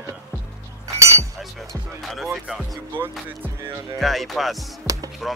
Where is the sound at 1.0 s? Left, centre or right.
Right.